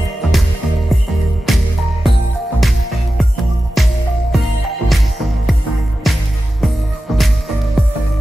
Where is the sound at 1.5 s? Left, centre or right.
Centre.